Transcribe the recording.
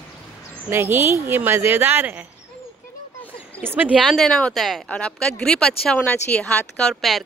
नहीं, ये मज़ेदार है। इसमें ध्यान देना होता है और आपका ग्रिप अच्छा होना चाहिए हाथ का और पैर।